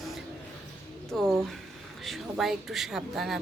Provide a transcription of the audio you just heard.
তো সবাই একটু সাবধানে।